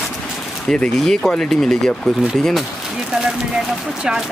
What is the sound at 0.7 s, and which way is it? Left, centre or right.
Speech, centre.